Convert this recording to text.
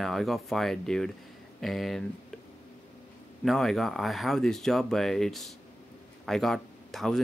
I got fired, dude. And now I have this job, but I got 1,000.